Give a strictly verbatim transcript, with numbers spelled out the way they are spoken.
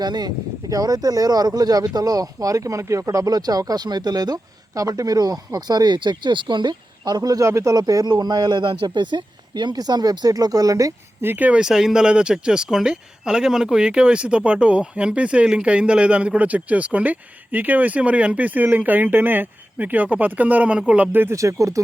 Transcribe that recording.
కానీ ఇక ఎవరైతే లేరో అర్హుల జాబితాలో వారికి మనకి ఒక డబ్బులు వచ్చే అవకాశం అయితే లేదు. కాబట్టి మీరు ఒకసారి చెక్ చేసుకోండి, అర్హుల జాబితాలో పేర్లు ఉన్నాయా లేదా అని చెప్పేసి. పిఎం కిసాన్ వెబ్సైట్లోకి వెళ్ళండి, ఈకేవైసీ అయిందా లేదా చెక్ చేసుకోండి. అలాగే మనకు ఈకేవైసీతో పాటు ఎన్పిసిఐ లింక్ అయిందా లేదా అనేది కూడా చెక్ చేసుకోండి. ఈకేవైసీ మరియు ఎన్పిసిఐ లింక్ అయింటేనే మీకు ఈ యొక్క పథకం ద్వారా మనకు లబ్ధి అయితే చేకూరుతుంది.